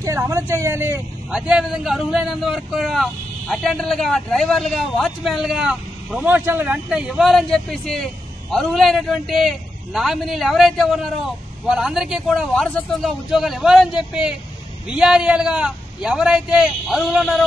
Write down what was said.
అమలు చేయాలి. అదేవిధంగా అర్హులైనంత వరకు కూడా అటెండర్లుగా, డ్రైవర్లుగా, వాచ్మెన్లుగా ప్రమోషన్లు వెంటనే ఇవ్వాలని చెప్పేసి అర్హులైనటువంటి నామినీలు ఎవరైతే ఉన్నారో వాళ్ళందరికీ కూడా వారసత్వంగా ఉద్యోగాలు ఇవ్వాలని చెప్పి విఆర్ఏలుగా ఎవరైతే అర్హులున్నారో.